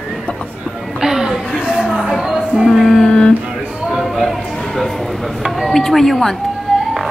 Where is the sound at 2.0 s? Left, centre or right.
Centre.